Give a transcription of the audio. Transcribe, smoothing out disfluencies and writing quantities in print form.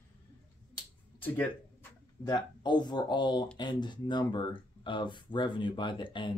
to get that overall end number of revenue by the end.